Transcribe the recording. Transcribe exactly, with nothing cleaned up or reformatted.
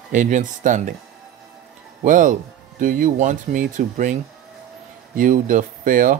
Adrian standing. Well, do you want me to bring you the fare?